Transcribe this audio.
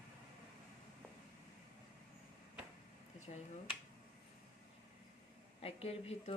তো যাই হোক, একের ভিতর।